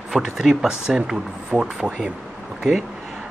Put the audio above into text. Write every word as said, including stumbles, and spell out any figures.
forty-three percent would vote for him, okay?